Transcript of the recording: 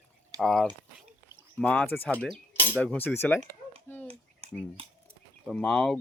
আর মা আছে ছাদে, এটা ঘষে দিচ্ছে লাই। তো মাও।